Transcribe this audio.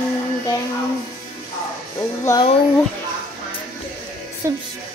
Down below. Subscribe.